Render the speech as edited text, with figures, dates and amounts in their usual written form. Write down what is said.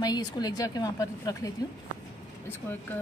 मैं इसको ले जाके वहाँ पर रख लेती हूँ। इसको एक।